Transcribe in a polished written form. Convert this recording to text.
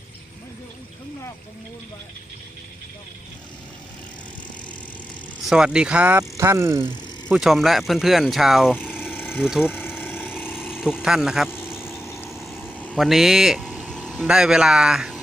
ไม่ได้อุดข้างนอกประมูลไว้ สวัสดีครับท่านผู้ชมและเพื่อนๆชาว YouTube ทุกท่านนะครับ วันนี้ ได้เวลา